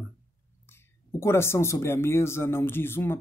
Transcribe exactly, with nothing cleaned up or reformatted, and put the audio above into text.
O coração sobre a mesa não diz uma.